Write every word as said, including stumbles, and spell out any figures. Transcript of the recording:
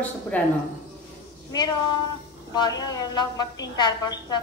वर्ष पुरानो? मेरो भयो लगभग तिन चार वर्ष।